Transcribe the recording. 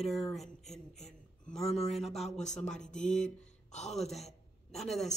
And murmuring about what somebody did, all of that, none of that.